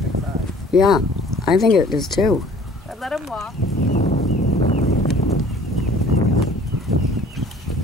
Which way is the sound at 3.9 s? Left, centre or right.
Left.